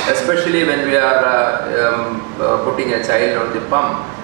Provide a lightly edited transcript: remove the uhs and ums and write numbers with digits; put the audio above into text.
Especially when we are putting a child on the pump.